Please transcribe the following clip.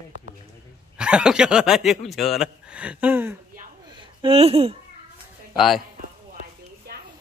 Không chừa đó chứ không chừa đó. Rồi.